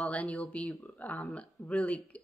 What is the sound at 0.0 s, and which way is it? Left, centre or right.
Speech, left.